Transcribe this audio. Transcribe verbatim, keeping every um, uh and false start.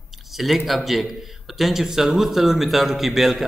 Select object. او ته چې څلور څلور method کې بیل.